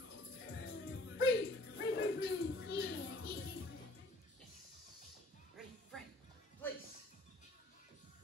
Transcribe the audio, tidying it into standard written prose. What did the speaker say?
Free, free, free, free. Yeah. Yes. Ready, Fred, place.